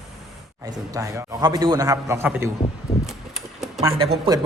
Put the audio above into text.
ใครสนใจก็ลองเข้าไปดูนะครับ ลองเข้าไปดู มาเดี๋ยวผมเปิด